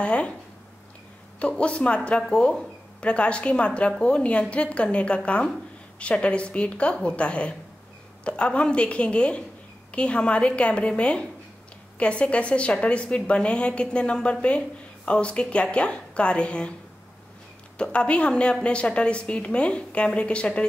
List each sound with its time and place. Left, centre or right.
0.0 s a woman's voice: centre
1.6 s a woman's voice: centre
17.7 s a woman's voice: centre